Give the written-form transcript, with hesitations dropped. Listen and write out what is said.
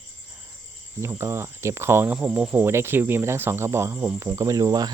นี่ผมก็เก็บของนะผมโอ้โหได้ QB มาตั้ง2กระบอกครับผมผมก็ไม่รู้ว่า